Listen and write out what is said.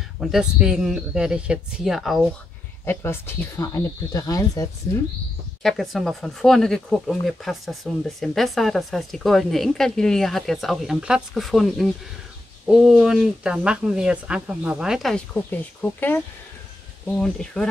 Und deswegen werde ich jetzt hier auch etwas tiefer eine Blüte reinsetzen. Ich habe jetzt nochmal von vorne geguckt und mir passt das so ein bisschen besser. Das heißt, die goldene Inka-Lilie hat jetzt auch ihren Platz gefunden. Und dann machen wir jetzt einfach mal weiter. Ich gucke, ich gucke. Und ich würde